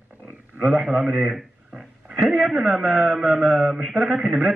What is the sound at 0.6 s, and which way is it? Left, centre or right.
Speech, centre.